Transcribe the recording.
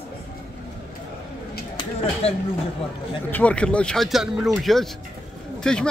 تبارك الله. شحال تاع الملوجات تجمع؟